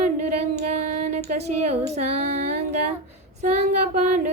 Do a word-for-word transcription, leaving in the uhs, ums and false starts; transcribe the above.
पांडुरंगान कशी येऊ सांगा, सांगा पांडु.